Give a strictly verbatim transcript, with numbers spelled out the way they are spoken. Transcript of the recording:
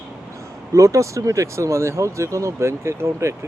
Lotus রেমিটেক্সের মানে house যে কোনো ব্যাংক অ্যাকাউন্টে একটি।